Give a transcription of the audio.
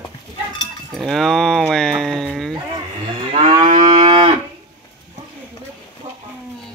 Yo weh.